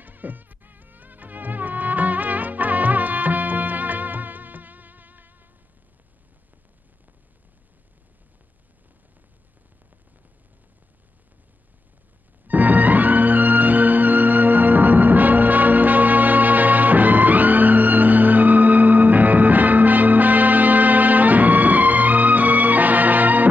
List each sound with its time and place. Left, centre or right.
0.0 s music: right
12.4 s music: right